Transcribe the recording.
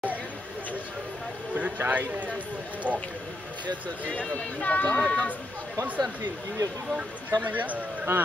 不是在。 Jetzt da kannst Konstantin, geh hier rüber. Schau mal her.